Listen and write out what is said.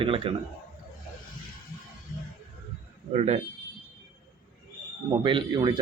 കാര്യങ്ങളൊക്കെയാണ്. അവരുടെ mobile unit.